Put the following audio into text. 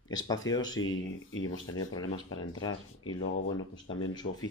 Espacios y hemos tenido problemas para entrar. Y luego, bueno, pues también su oficio.